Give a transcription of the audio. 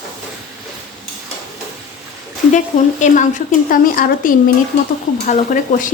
দেখুন, এই মাংস কিন্তু আমি আরও 3 মিনিট মতো খুব ভালো করে কষিয়ে।